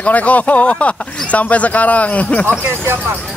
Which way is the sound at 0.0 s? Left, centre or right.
Left.